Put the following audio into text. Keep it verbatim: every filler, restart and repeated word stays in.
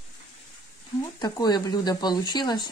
Вот такое блюдо получилось.